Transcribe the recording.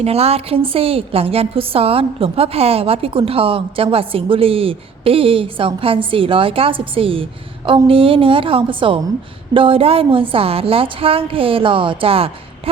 นราชครึ่งซีก หลังยันพุทธซ้อน หลวงพ่อแพรวัดพิกุลทอง จังหวัดสิงห์บุรี ปี 2494 องค์นี้เนื้อทองผสม โดยได้มวลสารและช่างเทหล่อจาก